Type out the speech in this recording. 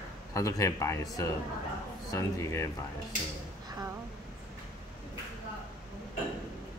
它是可以白色的，身体可以白色。好。